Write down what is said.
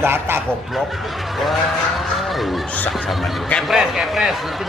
Data goblok. Wah, rusak sama ini. Kepres, kepres, ngerti.